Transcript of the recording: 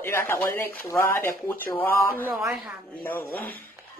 You know, I got one next raw, if you put your raw. No, I haven't. No.